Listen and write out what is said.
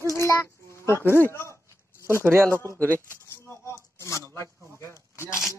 Kun kwrwi. Kun kwrwi, ano kun kwrwi.